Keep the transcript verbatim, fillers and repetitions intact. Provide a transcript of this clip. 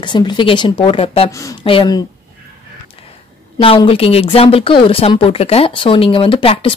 Simplification போடுறப்ப. நான் உங்களுக்கு இங்கே எக்ஸாம்பிளுக்கு ஒரு சம் போட்டிருக்கேன். ஸோ நீங்கள் வந்து ப்ராக்டிஸ்.